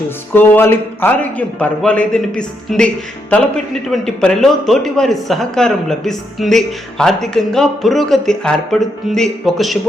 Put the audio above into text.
చూసుకోవాలి. ఆరోగ్యం పర్వాలేదనిపిస్తుంది. తలపెట్టినటువంటి పనిలో తోటివారి సహకారం లభిస్తుంది. ఆర్థికంగా పురోగతి ఏర్పడుతుంది. ఒక శుభ.